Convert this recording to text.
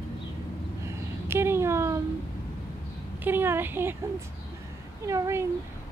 Getting out of hand. You know, rain.